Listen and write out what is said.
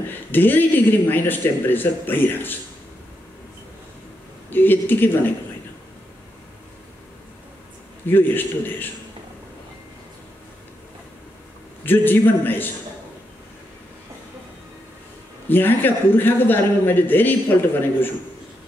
धेरै degree minus temperature भइरहेको छ। यो यत्तिकै बनेको होइन, यो यस्तो देश हो जो जीवनमय छ। यहाँका पुर्खाको बारेमा मैले धेरैपल्ट भनेको छु।